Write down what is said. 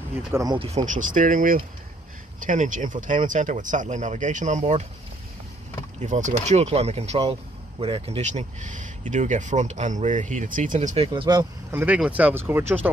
You've got a multifunctional steering wheel, 10-inch infotainment center with satellite navigation on board. You've also got dual climate control with air conditioning. You do get front and rear heated seats in this vehicle as well. And the vehicle itself is covered just over